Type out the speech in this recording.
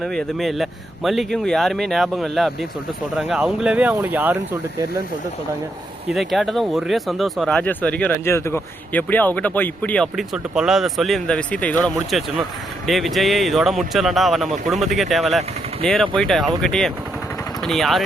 எதுவுமே இல்லை, மல்லிக்கு உங்க யாருமே ஞாபகம் இல்லை அப்படின்னு சொல்லிட்டு சொல்கிறாங்க. அவங்களவே அவங்களுக்கு யாருன்னு சொல்லிட்டு தெரியலன்னு சொல்லிட்டு சொல்கிறாங்க. இதை கேட்டதும் ஒரே சந்தோஷம் ராஜேஸ்வரிக்கும் ரஞ்சிதத்துக்கும். எப்படியோ அவங்ககிட்ட போய் இப்படி அப்படின்னு சொல்லிட்டு பொல்லாத சொல்லி இந்த விஷயத்தை இதோட முடிச்சு வச்சிடணும். டே விஜயே, இதோட முடிச்சிடலாம்டா, அவன் நம்ம குடும்பத்துக்கே தேவையில்ல. நேராக போயிட்டு அவகிட்டயே நீ யாரு?